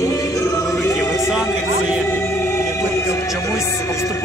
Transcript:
Великій Олександрівці. Тут чомусь обступили.